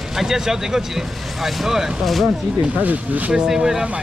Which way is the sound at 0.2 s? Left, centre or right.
Centre.